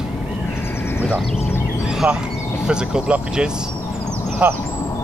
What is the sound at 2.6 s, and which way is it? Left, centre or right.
Speech, centre.